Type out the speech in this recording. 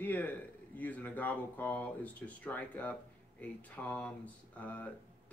Idea using a gobble call is to strike up a tom's